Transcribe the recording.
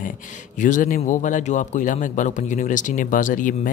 है। User name वो वाला जो आपको अल्लामा इकबाल ओपन यूनिवर्सिटी ने बाज़रिए।